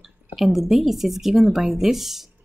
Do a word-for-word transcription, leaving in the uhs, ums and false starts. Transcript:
And the base is given by this.